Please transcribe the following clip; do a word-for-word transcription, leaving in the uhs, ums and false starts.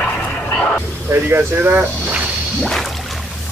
Hey, do you guys hear that?